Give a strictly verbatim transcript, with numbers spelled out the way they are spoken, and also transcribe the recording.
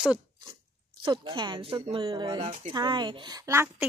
สุด สุดแขนสุดมือเลย ใช่รากติด